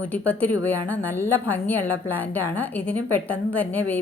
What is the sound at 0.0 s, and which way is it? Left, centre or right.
A woman's voice, centre.